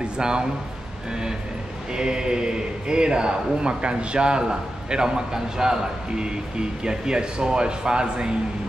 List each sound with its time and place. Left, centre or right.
0.0 s speech: right
1.9 s a man's voice: right